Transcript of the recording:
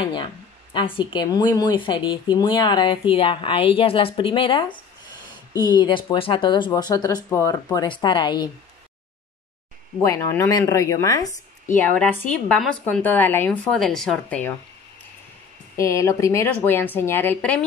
Así que muy muy feliz y muy agradecida a ellas las primeras y después a todos vosotros por estar ahí. Bueno, no me enrollo más y ahora sí vamos con toda la info del sorteo. Lo primero os voy a enseñar el premio.